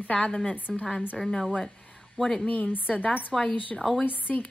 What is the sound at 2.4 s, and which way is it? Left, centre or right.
Speech, left.